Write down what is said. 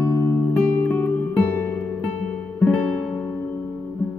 (no speech)